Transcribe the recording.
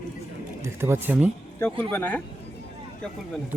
দেখতে পাচ্ছি আমি। কেউ খুলবে না, হ্যাঁ, কেউ খুলবে না।